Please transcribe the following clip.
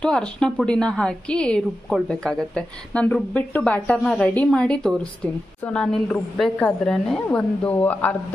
ಅರಿಶಿನ ಪುಡಿನ ಹಾಕಿ ರುಬ್ಕೊಳ್ಬೇಕಾಗತ್ತೆ. ನಾನು ರುಬ್ಬಿಟ್ಟು ಬ್ಯಾಟರ್ನ ರೆಡಿ ಮಾಡಿ ತೋರಿಸ್ತೀನಿ. ಸೊ ನಾನಿಲ್ಲಿ ರುಬ್ಬಬೇಕಾದ್ರೇ ಒಂದು ಅರ್ಧ.